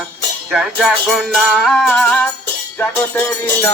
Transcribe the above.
Joy Jagannath জগতেরি।